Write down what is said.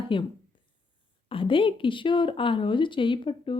అదే కిషోర్ ఆ రోజు చేయిపట్టు.